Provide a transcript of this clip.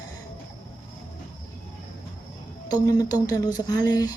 သုံးလည်းမသုံးတတ်လို့စကားလည်း။